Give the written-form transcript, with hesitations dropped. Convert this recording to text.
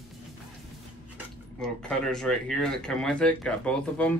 Little cutters right here that come with it. Got both of them.